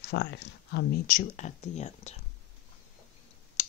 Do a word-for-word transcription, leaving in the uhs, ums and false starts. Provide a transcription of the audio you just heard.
five. I'll meet you at the end.